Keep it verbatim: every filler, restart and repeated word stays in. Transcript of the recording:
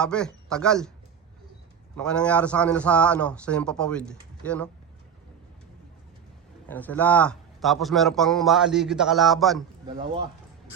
Grabe, tagal. Ano kaya nangyari sa kanila sa ano, sa yung papawid? Yan, no. Yan sila. Tapos meron pang maaligid na kalaban. Dalawa.